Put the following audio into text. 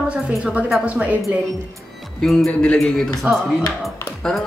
Mo sa face mo pagkatapos mo i-blend? Yung nilagay ko itong sunscreen. Oo. Parang